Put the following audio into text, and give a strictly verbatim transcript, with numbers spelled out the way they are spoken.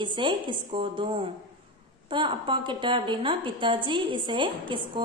இசே கிஸ்கோ தூ. இப்போ அப்பா கிட்ட அப்படின்னா பிதாஜி இசே கிஸ்கோ.